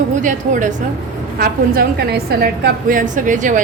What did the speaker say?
होऊ द्या थोडंसं. आपण जाऊन का नाही सलाड कापूया आणि सगळे जेवायला.